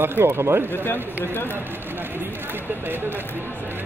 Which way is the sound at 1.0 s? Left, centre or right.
Right.